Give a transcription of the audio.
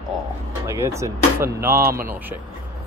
all. Like, it's in phenomenal shape.